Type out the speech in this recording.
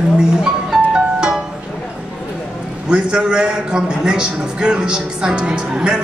Me. With a rare combination of girlish excitement and